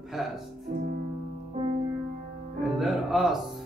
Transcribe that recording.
Past. And let us.